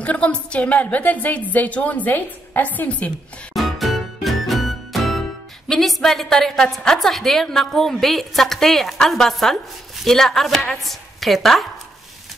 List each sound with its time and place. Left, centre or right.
0.0 s a woman's voice: centre
3.5 s music: centre
5.7 s a woman's voice: centre